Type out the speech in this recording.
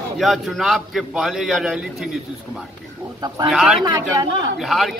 यह चुनाव के पहले यह रैली थी नीतीश कुमार की। बिहार की।